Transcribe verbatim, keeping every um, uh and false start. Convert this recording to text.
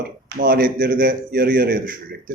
Maliyetleri de yarı yarıya düşürecektir.